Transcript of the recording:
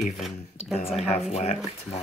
Even though I have Depends on how you feel. work tomorrow.